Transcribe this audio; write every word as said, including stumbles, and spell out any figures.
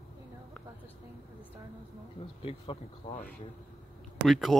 You know about such thing as a star-nosed mole? Those big fucking claws, dude. We claw.